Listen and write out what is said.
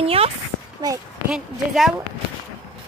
Wait, does that?